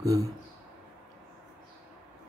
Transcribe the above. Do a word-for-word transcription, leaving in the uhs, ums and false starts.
G.